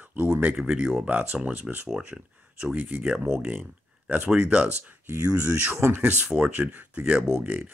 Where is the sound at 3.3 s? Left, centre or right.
Left.